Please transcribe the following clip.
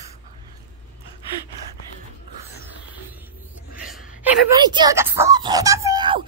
Everybody, thanks for watching the video.